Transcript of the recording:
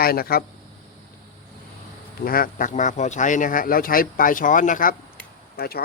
นะครับ นะฮะตักมาพอใช้นะฮะแล้วใช้ปลายช้อนนะครับ ปลายช้อน